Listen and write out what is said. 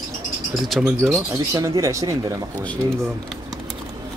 هذه الثمن ديالها؟ هذه الثمن ديالها 20 درهم أخويا. 20 درهم.